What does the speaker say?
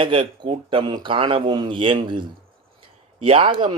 கூட்டம் காணவும் ஏங்குது. யாகம்.